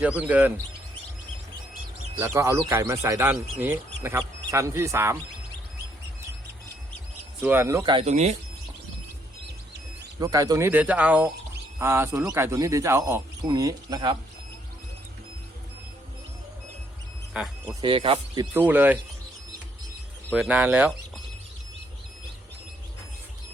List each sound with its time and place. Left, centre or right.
0.0 s speech: centre
2.1 s speech: centre
7.4 s speech: centre; by 8.4 s right
10.2 s speech: centre
17.3 s speech: centre
17.7 s speech: right
18.5 s speech: centre
20.3 s speech: centre